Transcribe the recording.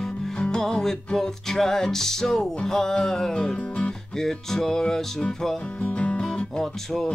Oh, we both tried so hard. It tore us apart, oh, tore.